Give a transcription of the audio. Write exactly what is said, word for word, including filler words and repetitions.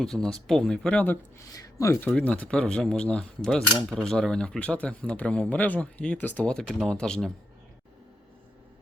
Тут у нас повний порядок. Ну і відповідно тепер вже можна без лампи розжарювання включати напряму в мережу і тестувати під навантаженням.